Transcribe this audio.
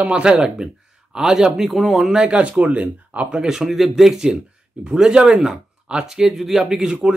মাথায় রাখবেন। আজ আপনি কোনো অন্যায় কাজ করলেন, আপনাকে শনিদেব দেখছেন, ভুলে যাবেন না। আজকে যদি আপনি কিছু করে